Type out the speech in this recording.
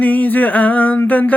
이제 안 된다.